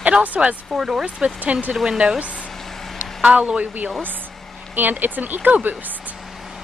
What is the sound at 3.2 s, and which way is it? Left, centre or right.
Speech, right.